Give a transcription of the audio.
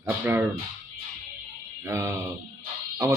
আপনার।